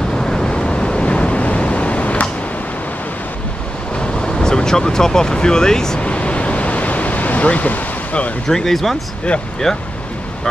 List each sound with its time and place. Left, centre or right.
0.1 s waves: centre; by 2.2 s left
3.9 s a sound: left
5.9 s waves: left
8.5 s speech: centre